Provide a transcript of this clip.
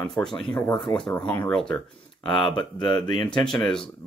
Unfortunately, you're working with the wrong realtor. But the intention is